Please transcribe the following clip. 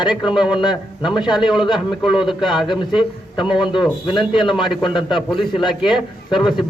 ಕಾರ್ಯಕ್ರಮವನ್ನು ನಮ್ಮ ಶಾಲೆಯೊಳಗೆ ಹಮ್ಮಿಕೊಳ್ಳುವುದಕ್ಕೆ ಆಗಮಿಸಿ ತಮ್ಮ ಒಂದು ವಿನಂತಿಯನ್ನು ಮಾಡಿಕೊಂಡಂತ ಪೊಲೀಸ್ ಇಲಾಖೆಯ ಸರ್ವ.